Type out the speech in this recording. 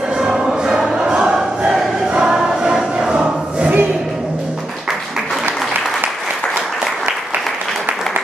Sì.